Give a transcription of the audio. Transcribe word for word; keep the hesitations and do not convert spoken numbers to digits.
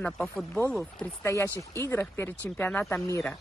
По футболу в предстоящих играх перед чемпионатом мира.